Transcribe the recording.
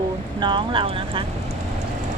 น้องเรานะคะ